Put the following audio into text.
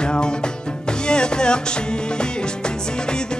Ya taqcict tiziri d